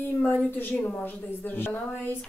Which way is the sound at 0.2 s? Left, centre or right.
Left.